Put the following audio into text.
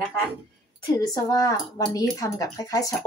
นะคะ ถือซะว่าวันนี้ทำกับคล้ายๆชะ